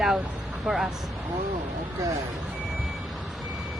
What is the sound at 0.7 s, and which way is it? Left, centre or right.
Speech, centre.